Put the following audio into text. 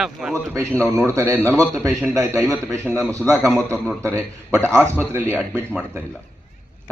60 patient ಅವ್ರು ನೋಡ್ತಾರೆ, 40 patient ಆಯಿತು, 50 ಪೇಷಂಟ್ ನಮ್ಮ ಸುಧಾ ಕಾಮತ್ ಅವ್ರು ನೋಡ್ತಾರೆ. ಬಟ್ ಆಸ್ಪತ್ರೆಯಲ್ಲಿ ಅಡ್ಮಿಟ್ ಮಾಡ್ತಾ ಇಲ್ಲ.